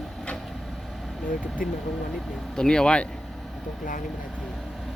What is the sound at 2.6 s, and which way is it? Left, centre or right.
Speech, centre.